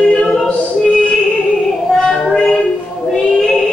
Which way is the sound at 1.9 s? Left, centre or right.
Centre.